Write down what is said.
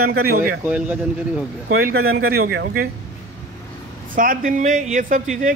जानकारी हो गया, कोयल का जानकारी हो गया, कोयल का जानकारी हो गया। ओके, 7 दिन में ये सब चीज़ें।